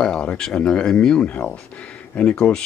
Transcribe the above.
And the immune health. And it goes